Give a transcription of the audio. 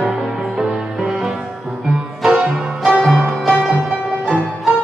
(no speech)